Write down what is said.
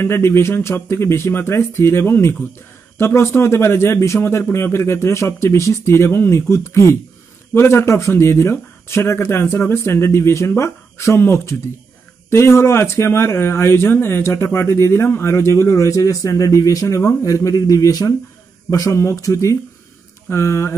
Standard deviation সব থেকে বেশি মাত্রায় স্থির এবং নিখুঁত। তো প্রশ্ন হতে পারে যে বিষমতার পরিমাপের ক্ষেত্রে সবচেয়ে বেশি স্থির এবং নিখুঁত কি বলে চারটা অপশন দিয়ে দিল, সেটার ক্ষেত্রে অ্যান্সার হবে স্ট্যান্ডার্ড ডিভিয়েশন বা সম্যক চ্যুতি। তো এই হলো আজকে আমার আয়োজন, চারটা পার্টি দিয়ে দিলাম। আরও যেগুলো রয়েছে যে স্ট্যান্ডার্ড ডিভিয়েশন এবং অ্যারিথমেটিক ডিভিয়েশন বা সম্যক চ্যুতি।